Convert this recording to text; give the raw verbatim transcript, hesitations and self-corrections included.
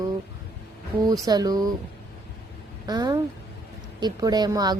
పూసలు, ఇప్పుడేమో.